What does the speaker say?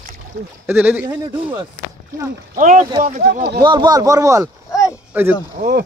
এদিকে এদিকে। বল বল বল বল। এই যে।